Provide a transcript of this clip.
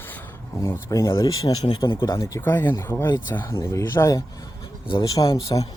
От, прийняли рішення, що ніхто нікуди не тікає, не ховається, не виїжджає. Залишаємося.